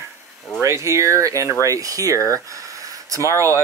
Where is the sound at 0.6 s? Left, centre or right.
Right.